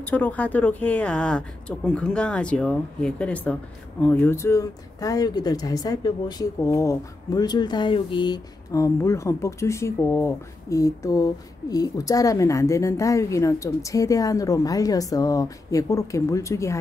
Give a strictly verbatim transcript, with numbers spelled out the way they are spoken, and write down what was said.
초록하도록 해야 조금 건강하죠. 예, 그래서 어, 요즘 다육이들 잘 살펴보시고 물줄 다육이 어, 물 흠뻑 주시고 이 또 이 웃자라면 안 되는 다육이는 좀 최대한으로 말려서 예, 그렇게 물 주기.